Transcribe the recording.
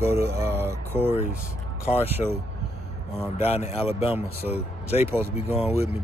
Go to Corey's car show down in Alabama. So J-Post will be going with me.